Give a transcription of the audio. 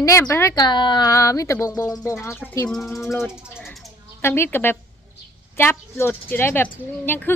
ແນມໄປໃສກໍມີແຕ່ບົງໆໆ ເຮົາກໍຖິ້ມລົດ ທຳອິດກໍແບບຈັບລົດຢູ່ໄດ້ ແບບຍັງຄ